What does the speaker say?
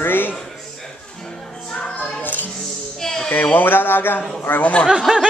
Three. Okay, one without Aga. All right, one more.